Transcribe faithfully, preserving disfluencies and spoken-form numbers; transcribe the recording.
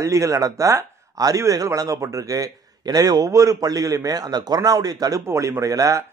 பள்ளிகள் நடத்த அறிவுரைகள் வழங்கப்பட்டிருக்கு. எனவே ஒவ்வொரு பள்ளிகளுமே அந்த கொரோனாவுடைய தடுப்பு வழிமுறைகளை.